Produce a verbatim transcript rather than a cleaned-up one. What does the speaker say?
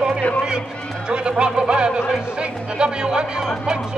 On your feet and join the Bronco Band as they sing the W M U Fight Song.